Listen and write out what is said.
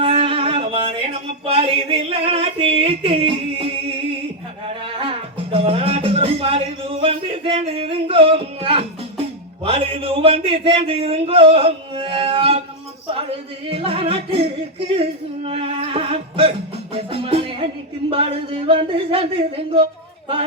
பகவானே நம்ம பாலிது நாட்டுக்கு இந்த வடநாட்டுக்கு ஒரு பாலிது வந்து சேர்ந்துருங்கோ, பாலிது வந்து சேர்ந்துருங்கோ. நம்ம பாடுது நாட்டுக்கு எசமானே நிற்கும் பாடுது வந்து சேர்ந்துதுங்கோ.